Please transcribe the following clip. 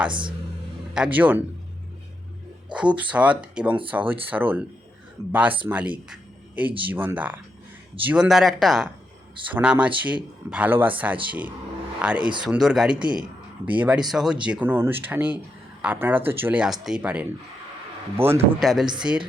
একজন খুব সৎ এবং সহজ সরল বাস মালিক এই জীবনদা। জীবনদার একটা সুনাম আছে, ভালোবাসা আছে। আর এই সুন্দর গাড়িতে বিয়েবাড়ি সহ যে কোনো অনুষ্ঠানে আপনারা তো চলে আসতেই পারেন বন্ধু ট্রাভেলসের।